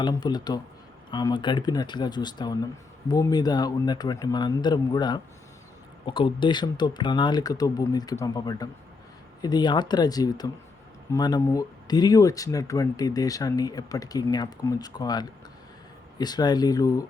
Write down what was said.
తలంపులతో ఆమె గడిపినట్లుగా చూస్తూ ఉన్నాం. భూమి మీద ఉన్నటువంటి మనందరం కూడా ఒక ఉద్దేశంతో, ప్రణాళికతో భూమి మీదకి పంపబడ్డాం. ఇది యాత్రా జీవితం. మనము తిరిగి వచ్చినటువంటి దేశాన్ని ఎప్పటికీ జ్ఞాపకం ఉంచుకోవాలి. ఇస్రాయేలీలు.